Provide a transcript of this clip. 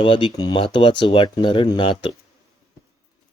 सर्वाधिक महत्त्वाचं वाटणारं नातं.